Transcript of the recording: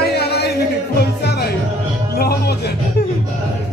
ପଇସା ନାହିଁ, ଲୋ ବଜେଟ।